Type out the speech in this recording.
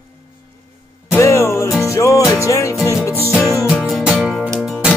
Bill or George, anything but Sue.